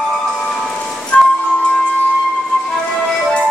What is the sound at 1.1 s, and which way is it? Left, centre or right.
Music, centre.